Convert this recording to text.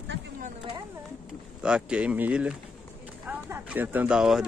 Tá aqui a Emília tentando dar ordem.